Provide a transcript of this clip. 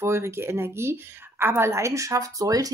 Energie. Aber Leidenschaft sollte